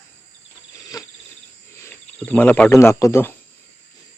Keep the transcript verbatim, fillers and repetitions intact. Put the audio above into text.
तुम्हाला पाठवून दाखवतो.